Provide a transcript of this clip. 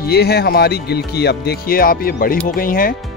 ये है हमारी गिलकी। अब देखिए आप, ये बड़ी हो गई हैं।